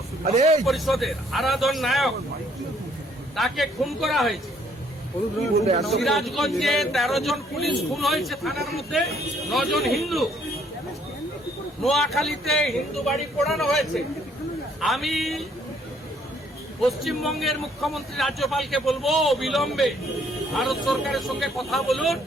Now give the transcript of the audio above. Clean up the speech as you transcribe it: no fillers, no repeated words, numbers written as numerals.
পরিষদের আরাধন নায়ক, তাকে খুন করা হয়েছে। সিরাজগঞ্জে 13 জন পুলিশ খুন হয়েছে, থানার মধ্যে 9 জন হিন্দু। নোয়াখালীতে হিন্দু বাড়ি পোড়ানো হয়েছে। আমি পশ্চিমবঙ্গের মুখ্যমন্ত্রী রাজ্যপালকে বলবো, অবিলম্বে ভারত সরকারের সঙ্গে কথা বলুন।